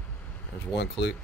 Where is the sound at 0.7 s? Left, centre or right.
Left.